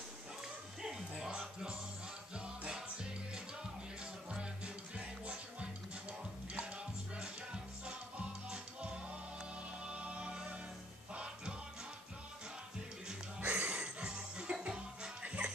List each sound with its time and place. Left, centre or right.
0.8 s music: centre
4.9 s music: right
7.2 s music: centre
9.8 s music: right
13.4 s music: right